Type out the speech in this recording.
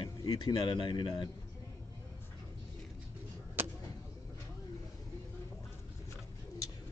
18 out of 99.